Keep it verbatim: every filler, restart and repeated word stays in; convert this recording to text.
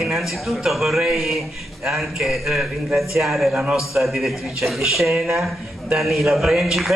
Innanzitutto vorrei anche eh, ringraziare la nostra direttrice di scena, Danila Prencipe.